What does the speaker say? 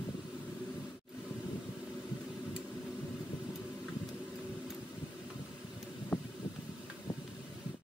(no speech)